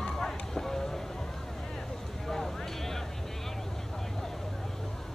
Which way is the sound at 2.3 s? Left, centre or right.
Centre.